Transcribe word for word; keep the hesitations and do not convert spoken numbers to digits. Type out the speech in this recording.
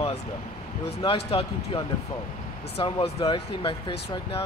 Mazda. It was nice talking to you on the phone. The sun was directly in my face right now.